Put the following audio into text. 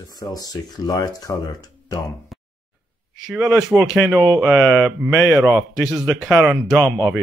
A felsic, light-colored dome. Shiveluch volcano may erupt. This is the current dome of it.